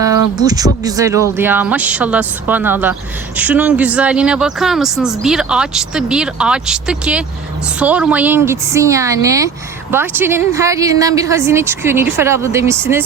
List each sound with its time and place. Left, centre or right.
0.0 s speech: centre